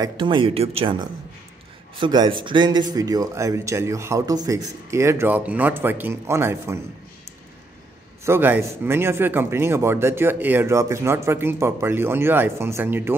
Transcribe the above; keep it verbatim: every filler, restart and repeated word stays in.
Back to my YouTube channel. So guys, today in this video I will tell you how to fix AirDrop not working on iPhone. So guys, many of you are complaining about that your AirDrop is not working properly on your iPhones and you don't